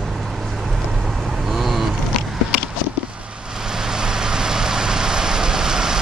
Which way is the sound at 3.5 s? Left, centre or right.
Centre.